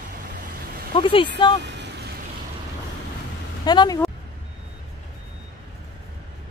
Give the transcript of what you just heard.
거기서 있어. 해남이.